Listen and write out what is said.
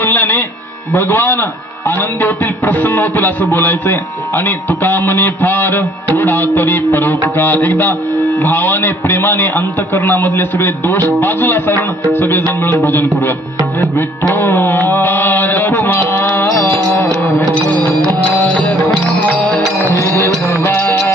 बोलल्याने भगवान आनंदी होतील, प्रसन्न होतील असं बोलायचंय. आणि तुका म्हणे फार थोडा तरी परोपकार. एकदा भावाने, प्रेमाने अंतकरणामधले सगळे दोष बाजूला सारून सगळेजण मिळून भजन करूयात. विठ्ठल.